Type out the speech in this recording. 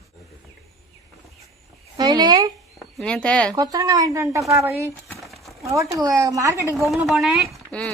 கையிலே. நேத்த. கொத்தரங்காய் வாங்கிட்டு வந்துட்டப்பா. போய் ரோட்டுக்கு மார்க்கெட்டுக்கு போகணும்னு போனேன்.